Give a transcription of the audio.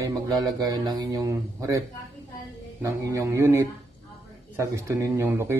Ay maglalagay ng inyong ref, ng inyong unit sa gusto ninyong location.